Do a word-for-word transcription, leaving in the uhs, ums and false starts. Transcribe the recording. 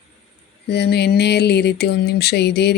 ಇದನ್ನು ಎಣ್ಣೆಯಲ್ಲಿ ಈ ರೀತಿ ಒಂದು ನಿಮಿಷ ಇದೇ.